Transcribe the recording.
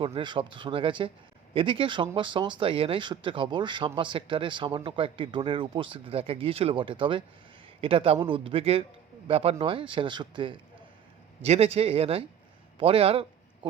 বিস্ফোরণের শব্দ শোনা গেছে। এদিকে সংবাদ সংস্থা এএনআই সূত্রে খবর, সাম্বা সেক্টরে সামান্য কয়েকটি ড্রোনের উপস্থিতি দেখা গিয়েছিল বটে, তবে এটা তেমন উদ্বেগের ব্যাপার নয়, সেনা সূত্রে জেনেছে এএনআই। পরে আর